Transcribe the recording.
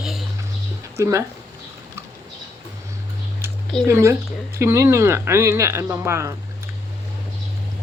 กินไหม กิน ชิมดิชิมนิดนึงอ่ะ อันนี้เนี่ยอันบางๆอะ